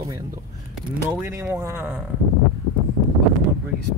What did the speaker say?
Comiendo. No vinimos a Bahama Breeze.